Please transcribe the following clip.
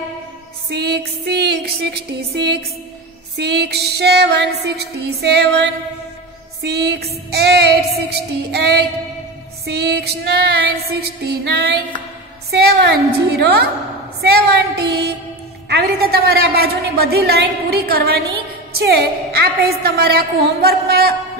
6 6 66, 6 7 67, 6 8 68, 6 9 69, 7 0 70. આવી રીતે તમારે આ બાજુની બધી લાઈન પૂરી કરવાની છે. આ પેજ તમારે આખું હોમવર્કમાં.